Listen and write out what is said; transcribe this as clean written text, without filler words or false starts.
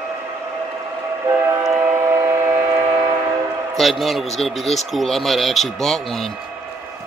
If I'd known it was going to be this cool, I might have actually bought one.